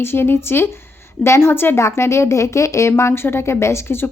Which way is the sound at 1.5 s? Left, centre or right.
Left.